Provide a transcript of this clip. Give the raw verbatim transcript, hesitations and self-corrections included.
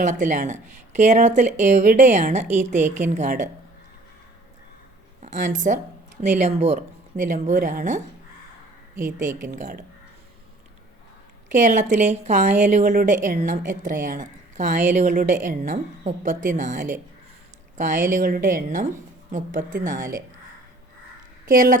കേരളത്തിലാണ്. കേരളത്തിൽ എവിടെയാണ് ഈ തേക്കിൻകാട്? ആൻസർ നിലമ്പൂർ. നിലമ്പൂരാണ് ഈ തേക്കിൻകാട്. കേരളത്തിലെ കായലുകളുടെ എണ്ണം എത്രയാണ്? കായലുകളുടെ എണ്ണം മുപ്പത്തിനാല്. കായലുകളുടെ എണ്ണം മുപ്പത്തിനാല്. കേരള.